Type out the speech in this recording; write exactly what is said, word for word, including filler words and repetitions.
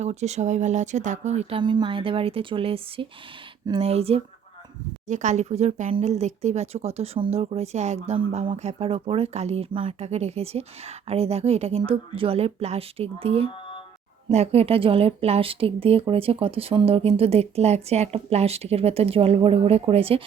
করছি সবাই ভালো আছে। দেখো, এটা আমি মায়েদের বাড়িতে চলে এসেছি। এই যে যে কালী পুজোর প্যান্ডেল দেখতেই পাচ্ছ কত সুন্দর করেছে, একদম বামা খ্যাপার ওপরে কালীর মাটাকে রেখেছে। আর এই দেখো, এটা কিন্তু জলের প্লাস্টিক দিয়ে, দেখো এটা জলের প্লাস্টিক দিয়ে করেছে, কত সুন্দর কিন্তু দেখতে লাগছে। একটা প্লাস্টিকের ভেতর জল ভরে ভরে করেছে।